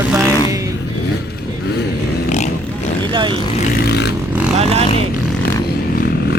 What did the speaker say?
By Ilay Balani.